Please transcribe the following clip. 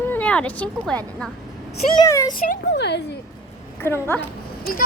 실내화를 신고 가야 되나? 실내화를 신고 가야지. 그런가? 일단.